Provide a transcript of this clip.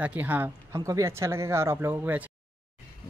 ताकि हाँ हमको भी अच्छा लगेगा और आप लोगों को भी अच्छा।